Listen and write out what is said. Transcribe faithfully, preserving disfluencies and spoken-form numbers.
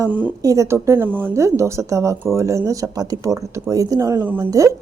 இதை தொட்டு நம்ம வந்து தோசை தவாக்கோ இல்லை வந்து சப்பாத்தி போடுறதுக்கோ எதுனாலும் நம்ம வந்து.